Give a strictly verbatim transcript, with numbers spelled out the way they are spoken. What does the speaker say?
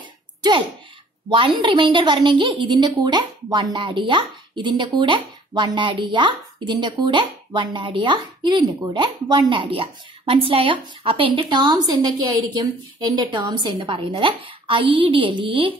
Twelve. One remainder വരണമെങ്കിൽ ഇതിന്റെ കൂടെ വൺ ആഡ് ചെയ്യുക, ഇതിന്റെ കൂടെ വൺ ആഡ് ചെയ്യുക, ഇതിന്റെ കൂടെ വൺ ആഡ് ചെയ്യുക, ഇതിന്റെ കൂടെ വൺ ആഡ് ചെയ്യുക. മനസ്സിലായോ? അപ്പൊ എന്റെ ടേംസ് എന്തൊക്കെയായിരിക്കും? എന്റെ ടേംസ് എന്ന് പറയുന്നത് ഐഡിയലി.